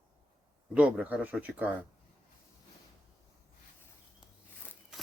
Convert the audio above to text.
Добре, хорошо, чекаю.